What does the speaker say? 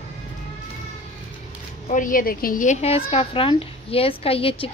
और ये देखें, ये है इसका फ्रंट, ये इसका ये।